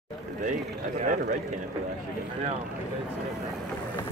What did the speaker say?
Did they? I thought they had a red canopy last year. I know. It's different.